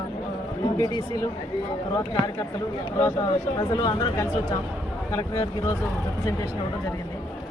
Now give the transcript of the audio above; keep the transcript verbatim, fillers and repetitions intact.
ఎంపీటీసీలు, తర్వాత కార్యకర్తలు, తర్వాత ప్రజలు అందరం కలిసి వచ్చాం. కలెక్టర్ గారికి ఈరోజు రిప్రజెంటేషన్ ఇవ్వడం జరిగింది.